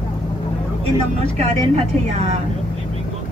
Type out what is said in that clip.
In Nongnuch Garden, Pattaya.